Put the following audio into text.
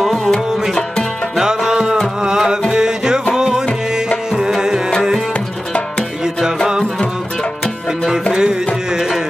همومي نرى في جفوني، يتغمض إني في.